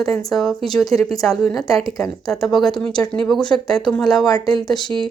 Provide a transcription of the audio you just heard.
त्यांचं फिजिओथेरपी चालू आहे ना त्या ठिकाणी. तर आता बघा, तुम्ही चटणी बघू शकताय, तुम्हाला वाटेल तशी.